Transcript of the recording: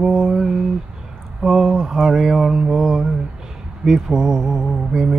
Boys, oh hurry on, boys, before we